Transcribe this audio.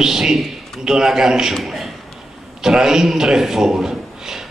Ccussì 'nto na canzone, tra intra e fora.